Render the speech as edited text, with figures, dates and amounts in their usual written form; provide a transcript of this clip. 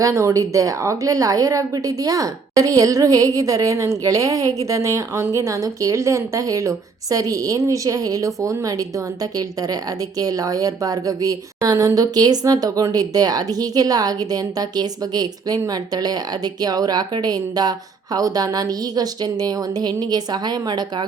ನೋಡಿದ್ದೆ, ಆಗಲೇ ಲಾಯರ್ ಆಗ್ಬಿಟ್ಟಿದ್ಯಾ? ಸರಿ, ಎಲ್ಲರೂ ಹೇಗಿದ್ದಾರೆ? ನನ್ನ ಗೆಳೆಯ ಹೇಗಿದ್ದಾನೆ? ಅವನಿಗೆ ನಾನು ಕೇಳಿದೆ ಅಂತ ಹೇಳು. ಸರಿ, ಏನು ವಿಷಯ ಹೇಳು ಫೋನ್ ಮಾಡಿದ್ದು ಅಂತ ಕೇಳ್ತಾರೆ. ಅದಕ್ಕೆ ಲಾಯರ್ ಭಾರ್ಗವಿ, ನಾನೊಂದು ಕೇಸ್ನ ತಗೊಂಡಿದ್ದೆ, ಅದು ಹೀಗೆಲ್ಲ ಆಗಿದೆ ಅಂತ ಕೇಸ್ ಬಗ್ಗೆ ಎಕ್ಸ್ಪ್ಲೈನ್ ಮಾಡ್ತಾಳೆ. ಅದಕ್ಕೆ ಅವ್ರು ಆ ಕಡೆಯಿಂದ, ಹೌದಾ, ನಾನು ಈಗಷ್ಟೇ ಒಂದು ಹೆಣ್ಣಿಗೆ ಸಹಾಯ ಮಾಡೋಕ್ಕಾಗ.